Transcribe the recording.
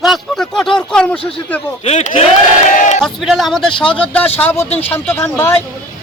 রাজপথে কঠোর কর্মসূচি দেব। হসপিটালে আমাদের সহযোদ্ধা শাহাবুদ্দিন শান্ত খান ভাই।